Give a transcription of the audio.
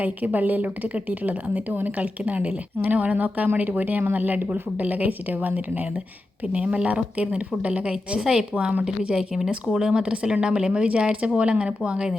കൈക്ക് വള്ളിയെല്ലാം ഇട്ടിട്ട് കെട്ടിയിട്ടുള്ളത്. എന്നിട്ട് ഓന് കളിക്കുന്ന കണ്ടില്ലേ. അങ്ങനെ ഓനെ നോക്കാൻ വേണ്ടിയിട്ട് പോയിട്ട് ഞാൻ നല്ല അടിപൊളി ഫുഡെല്ലാം കഴിച്ചിട്ട് വന്നിട്ടുണ്ടായിരുന്നത്. പിന്നെ ഞാൻ എല്ലാവരും ഒക്കെ ഇരുന്നിട്ട് ഫുഡെല്ലാം കഴിച്ച് വയസ്സായി പോകാൻ വേണ്ടിയിട്ട് വിചാരിക്കും. പിന്നെ സ്കൂള് മദ്രസയിലുണ്ടാകുമ്പോൾ നമ്മൾ വിചാരിച്ച പോലെ അങ്ങനെ പോകാൻ കഴിയുന്നില്ല.